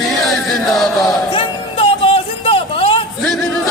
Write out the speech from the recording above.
Zindabad. Zindabad, Zindabad.